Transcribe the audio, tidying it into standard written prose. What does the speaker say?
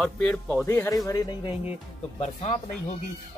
और पेड़ पौधे हरे भरे नहीं रहेंगे तो बरसात नहीं होगी।